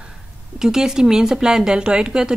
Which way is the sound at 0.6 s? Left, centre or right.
Centre.